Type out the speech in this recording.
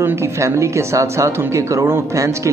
उनकी फैमिली के साथ साथ उनके करोड़ों फैंस के।